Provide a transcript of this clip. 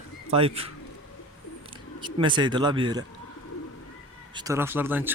Kayıp. Gitmeseydi la bir yere. Şu taraflardan.